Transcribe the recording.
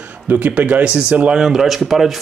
Do que pegar esse celular Android que para de